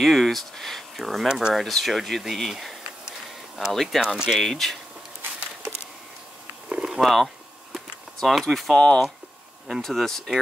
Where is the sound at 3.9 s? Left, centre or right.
Centre.